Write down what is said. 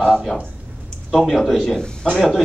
到票，都没有兑现，那没有兑。